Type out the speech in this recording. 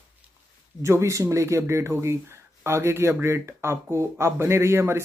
जो भी शिमले की अपडेट होगी, आगे की अपडेट आपको, आप बने रहिए हमारे।